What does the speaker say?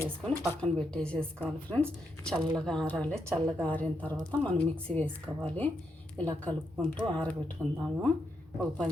వేసుకొని పక్కన పెట్టేసేసుకోవాలి ఫ్రెండ్స్. చల్లగా ఆరాలి. చల్లగా ఆరిన తర్వాత మనం మిక్సీ వేసుకోవాలి. ఇలా కలుపుకుంటూ ఆరబెట్టుకుందాము. ఒక 10.